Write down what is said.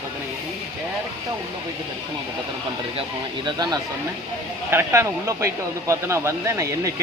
பார்த்தீங்கன்னா இறங்கி டேரெக்டாக உள்ளே போயிட்டு தரிசனம் வந்து பார்த்தீங்கன்னா பண்ணுறதுக்காக போனேன். இதை தான் நான் சொன்னேன். கரெக்டாக நான் உள்ளே போயிட்டு வந்து பார்த்தோன்னா வந்தேன். நான் என்ன.